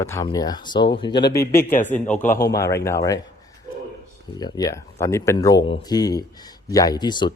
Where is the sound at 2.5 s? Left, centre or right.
Centre.